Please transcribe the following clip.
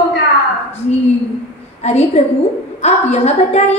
होगा। जी। अरे प्रभु, आप यह बताइए।